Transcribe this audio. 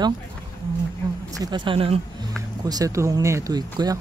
제가 사는 곳에도 동네에도 있고요.